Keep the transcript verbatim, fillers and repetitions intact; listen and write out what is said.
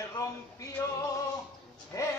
Rompió.